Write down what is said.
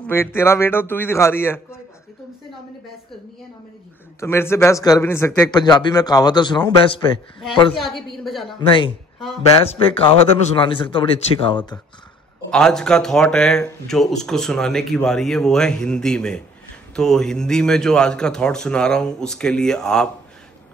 Wait तेरा wait है, तू ही दिखा रही है। कोई बात नहीं, तुमसे ना मैंने बहस करनी है ना मैंने जीतना है। तो मेरे से बहस कर भी नहीं सकते। एक पंजाबी में कहावत है, सुनाऊं बहस पे? पर के आगे बीन बजाना। नहीं, हाँ। बहस पे कहावत है, मैं सुना नहीं सकता, बड़ी अच्छी कहावत है। आज का थॉट है जो उसको सुनाने की बारी है वो है हिंदी में। तो हिंदी में जो आज का थॉट सुना रहा हूँ उसके लिए आप।